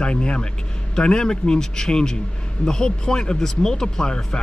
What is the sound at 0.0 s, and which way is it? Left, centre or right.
Speech, left.